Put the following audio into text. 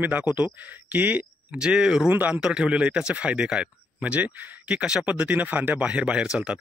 मी दाखवतो की जे रुंद अंतर ठेवलेलं आहे त्याचे फायदे काय आहेत, म्हणजे की कशा पद्धतीनं फांद्या बाहेर बाहेर चालतात.